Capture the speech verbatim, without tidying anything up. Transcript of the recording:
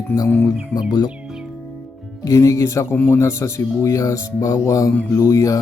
Ng mabulok. Ginigisa ko muna sa sibuyas, bawang, luya.